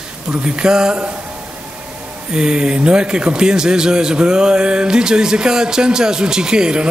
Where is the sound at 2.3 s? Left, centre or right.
Centre.